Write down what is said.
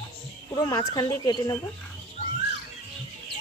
পুরো মাঝখান দিয়ে কেটে নেব।